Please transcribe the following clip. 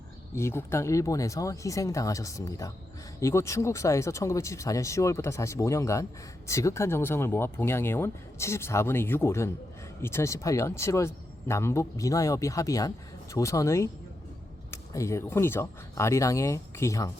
이국 땅 일본에서 희생당하셨습니다. 이곳 충국사에서 1974년 10월부터 45년간 지극한 정성을 모아 봉양해온 74분의 유골은 2018년 7월 남북 민화협이 합의한 조선의 이제 혼이죠. 아리랑의 귀향.